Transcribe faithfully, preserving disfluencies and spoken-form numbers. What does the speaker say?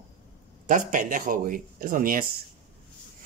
Estás pendejo, güey. Eso ni es.